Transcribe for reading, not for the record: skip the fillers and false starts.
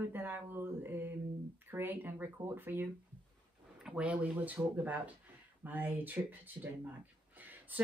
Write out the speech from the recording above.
That I will create and record for you, where we will talk about my trip to Denmark.